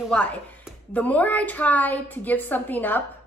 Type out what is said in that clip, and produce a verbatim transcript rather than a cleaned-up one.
Why. The more I try to give something up,